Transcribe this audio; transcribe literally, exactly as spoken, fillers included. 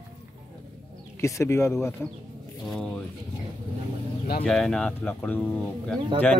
किससे विवाद हुआ था? ओ जयनाथ लकड़ू जय।